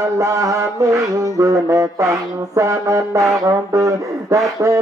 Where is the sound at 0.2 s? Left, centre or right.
Right.